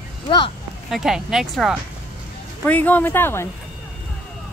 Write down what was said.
Rock. Okay, next rock. Where are you going with that one?